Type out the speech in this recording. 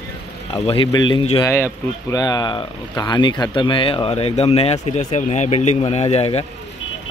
अब वही बिल्डिंग जो है अब टूट पूरा कहानी ख़त्म है और एकदम नया सिरे से अब नया बिल्डिंग बनाया जाएगा।